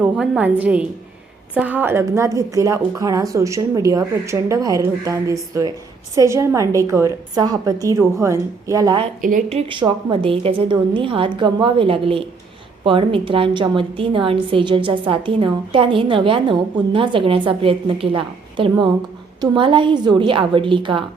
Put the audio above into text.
रोहन मांजरेचा हा लग्नात घेतलेला उखाणा सोशल मीडियावर प्रचंड व्हायरल होताना दिसतोय. सेजल मांडेकरचा हा पती रोहन याला इलेक्ट्रिक शॉकमध्ये त्याचे दोन्ही हात गमवावे लागले, पण मित्रांच्या मदतीनं आणि सेजलच्या साथीनं त्याने नव्यानं पुन्हा जगण्याचा प्रयत्न केला. तर मग तुम्हाला ही जोडी आवडली का?